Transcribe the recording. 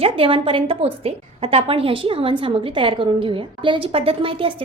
देवांपर्यंत पोहोचते. आता आपण ही अशी हवन सामग्री तयार करून घेऊया. आपल्याला जी पद्धत माहिती असते.